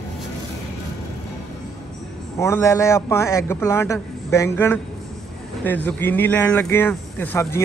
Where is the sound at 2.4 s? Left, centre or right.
Centre.